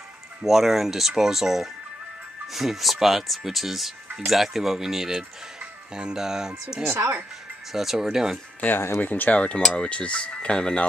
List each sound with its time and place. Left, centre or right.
0.4 s speech: centre
6.9 s speech: right
7.7 s speech: centre
8.5 s speech: left
9.3 s speech: left
9.6 s speech: centre
9.8 s speech: left